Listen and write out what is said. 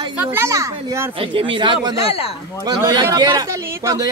Soplala. Es que mira, cuando ella quiera.